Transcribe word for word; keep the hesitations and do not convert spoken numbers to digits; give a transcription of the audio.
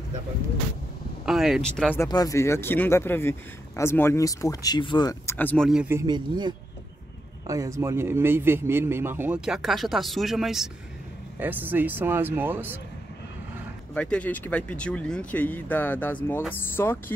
Dá pra ver. Ah, é, de trás dá pra ver. Aqui não dá pra ver. As molinhas esportivas, as molinhas vermelhinhas. Aí, as molinhas meio vermelho, meio marrom. Aqui a caixa tá suja, mas essas aí são as molas. Vai ter gente que vai pedir o link aí da, das molas, só que